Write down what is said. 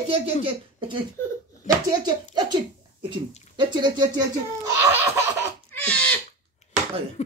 एकछिन एकछिन एकछिन एकछिन एकछिन एकछिन एकछिन।